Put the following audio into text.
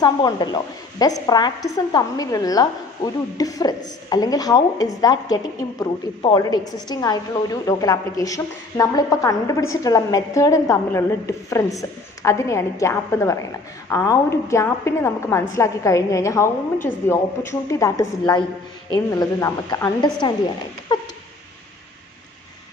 സംഭവം ഉണ്ടല്ലോ, ബെസ്റ്റ് പ്രാക്ടീസും തമ്മിലുള്ള ഒരു ഡിഫറൻസ്, അല്ലെങ്കിൽ how is that getting improved. ഇപ്പോൾ ഓൾറെഡി എക്സിസ്റ്റിംഗ് ആയിട്ടുള്ള ഒരു ലോക്കൽ ആപ്ലിക്കേഷനും നമ്മളിപ്പോൾ കണ്ടുപിടിച്ചിട്ടുള്ള മെത്തേഡും തമ്മിലുള്ള ഡിഫറൻസ്, അതിനെയാണ് ഗ്യാപ്പ് എന്ന് പറയുന്നത്. ആ ഒരു ഗ്യാപ്പിനെ നമുക്ക് മനസ്സിലാക്കി കഴിഞ്ഞ് കഴിഞ്ഞാൽ how much is the opportunity that is lying എന്നുള്ളത് നമുക്ക് അണ്ടർസ്റ്റാൻഡ് ചെയ്യാനായിട്ട് പറ്റും.